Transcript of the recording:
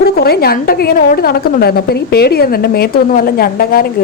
ഇവിടെ കുറേ ഞണ്ടൊക്കെ ഇങ്ങനെ ഓടി നടക്കുന്നുണ്ടായിരുന്നു. അപ്പോൾ എനിക്ക് പേടിയായിരുന്നു എന്റെ മേത്തൊന്നും വല്ല ഞണ്ടങ്ങാനും.